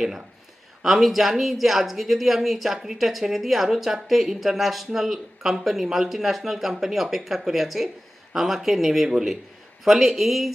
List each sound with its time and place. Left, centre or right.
0.8 s speech: centre